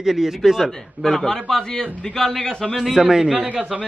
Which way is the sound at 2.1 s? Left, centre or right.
Centre.